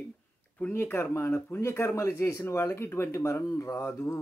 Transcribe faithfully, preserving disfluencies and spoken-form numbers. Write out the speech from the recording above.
పుణ్యకర్మాణ, పుణ్యకర్మలు చేసిన వాళ్ళకి ఇటువంటి మరణం రాదు.